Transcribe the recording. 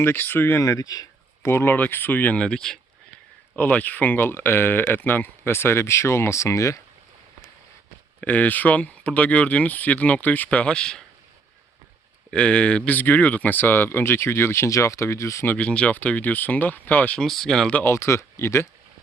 Suyu yeniledik. Borulardaki suyu yeniledik. Ola ki fungal etmen vesaire bir şey olmasın diye. Şu an burada gördüğünüz 7.3 pH. Biz görüyorduk mesela önceki videoda, ikinci hafta videosunda, birinci hafta videosunda pH'ımız genelde 6 idi.